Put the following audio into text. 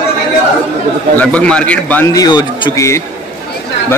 लगभग मार्केट बंद ही हो चुकी है।